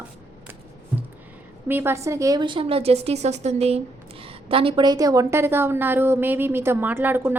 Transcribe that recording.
మీ పర్సన్కి ఏ విషయంలో జస్టిస్ వస్తుంది? తను ఇప్పుడైతే ఒంటరిగా ఉన్నారు. మేబీ మీతో మాట్లాడకుండా.